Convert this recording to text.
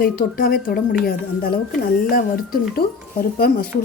தொட்டாவே தொட முடியாது, அந்த அளவுக்கு நல்லா வறுத்துன்ட்டு பருப்பை மசூர்.